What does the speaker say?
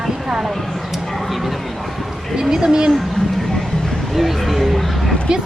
วิชาอะไร กินวิตามิน กินวิตามิน วิตามินซี พิ